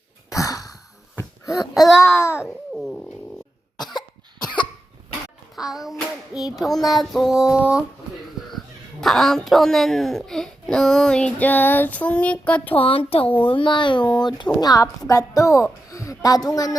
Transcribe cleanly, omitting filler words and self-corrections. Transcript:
으악. 다음은 2편에서 다음 편에는 이제 숭이가 저한테 얼마요. 송이 아프가 또 나중에는.